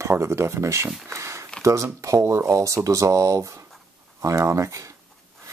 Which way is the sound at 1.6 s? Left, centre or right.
Right.